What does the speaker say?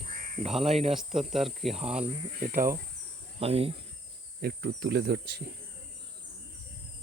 ঢালাই রাস্তা তার কি হাল, এটাও আমি একটু তুলে ধরছি।